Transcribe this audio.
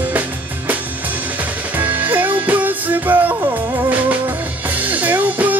Impossible, impossible.